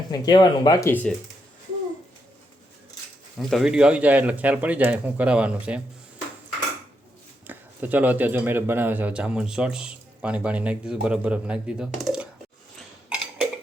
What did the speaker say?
ને કહેવાનું બાકી છે. આમ તો વિડીયો આવી જાય એટલે ખ્યાલ પડી જાય શું કરાવવાનું છે. તો ચલો, અત્યારે જો મેડમ બનાવે છે જામુન શોર્ટ્સ. પાણી પાણી નાખી દીધું, બરફ બરફ નાખી દીધો.